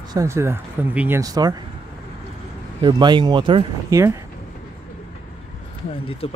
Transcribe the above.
Saan sila? Convenience store. They're buying water here. Andito.